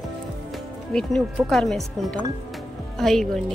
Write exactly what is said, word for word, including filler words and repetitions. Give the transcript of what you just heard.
వీటిని ఉప్పు కారం వేసుకుంటాం. అయిగోండి.